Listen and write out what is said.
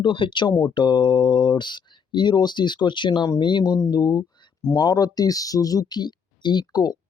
To HO Motors. ఈరోజు తీసుకొచ్చిన మీ ముందు మారుతి సుజుకి ఈకో.